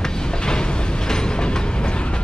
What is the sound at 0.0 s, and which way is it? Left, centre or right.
Train, left.